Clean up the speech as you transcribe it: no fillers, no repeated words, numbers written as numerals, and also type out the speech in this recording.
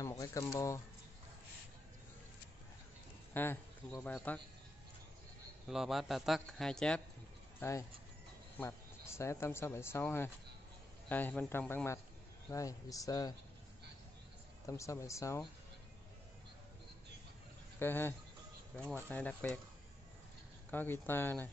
Một cái combo ha, combo 3 tấc, loa bass 3 tấc, 2 chép. Đây, mạch sẽ 8676 ha. Đây, bên trong bản mạch đây, IC 8676. Ok ha. Bản mạch này đặc biệt có guitar này.